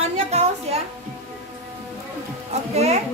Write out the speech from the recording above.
Bahannya kaos ya. Oke.